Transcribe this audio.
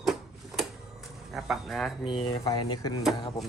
หน้าปรับนะ มีไฟอันนี้ขึ้นนะครับผม